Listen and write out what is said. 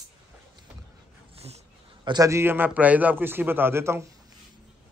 अच्छा जी, ये मैं प्राइस आपको इसकी बता देता हूँ।